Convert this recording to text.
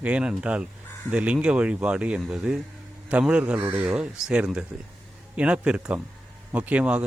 ஏனென்றால் இந்த லிங்க வழிபாடு என்பது தமிழர்களுடைய சேர்ந்தது. இனப்பெருக்கம் முக்கியமாக.